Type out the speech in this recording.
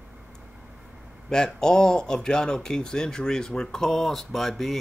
That all of John O'Keefe's injuries were caused by being